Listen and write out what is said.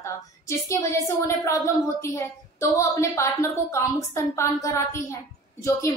जिसकी वजह से उन्हें प्रॉब्लम होती है, तो वो अपने पार्टनर को कामुक स्तनपान कराती है, जो कि।